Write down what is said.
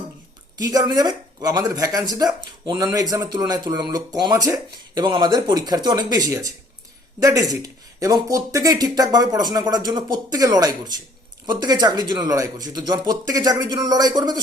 কী কারণে যাবে? আমাদের ভ্যাকান্সিটা অন্যান্য এক্সামের তুলনায় তুলনামূলক কম আছে এবং আমাদের পরীক্ষার্থী অনেক বেশি আছে, that is it. এবং প্রত্যেকেই ঠিকঠাকভাবে পড়াশোনা করার জন্য প্রত্যেকে লড়াই করছে, প্রত্যেকে চাকরির জন্য লড়াই করছে। তো যখন প্রত্যেকে চাকরির জন্য লড়াই করবে, তো